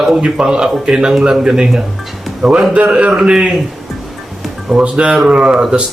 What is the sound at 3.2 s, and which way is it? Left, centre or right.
Speech, centre.